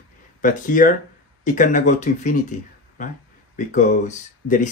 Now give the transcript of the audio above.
But here, it cannot go to infinity, right? Because there is